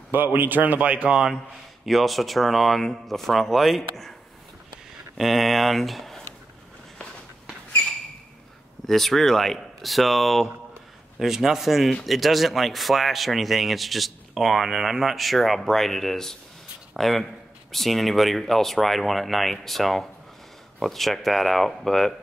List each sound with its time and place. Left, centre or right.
0.1 s speech: right
1.9 s speech: centre
5.1 s speech: centre
8.8 s speech: centre